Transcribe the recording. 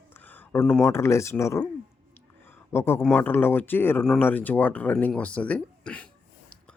రెండు మోటార్లు వేస్తున్నారు. ఒక్కొక్క మోటార్లో వచ్చి 2.5 inch water running వస్తుంది.